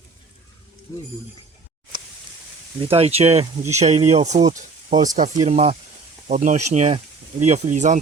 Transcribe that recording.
Witajcie, dzisiaj Lio Food, polska firma odnośnie liofilizantu.